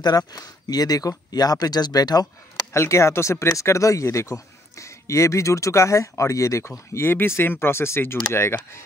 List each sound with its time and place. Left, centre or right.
0.3 s speech: left
2.7 s speech: left
6.9 s speech: left